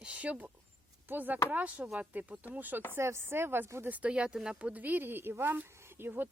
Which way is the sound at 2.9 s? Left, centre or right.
Right.